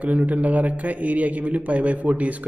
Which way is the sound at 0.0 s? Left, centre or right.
Right.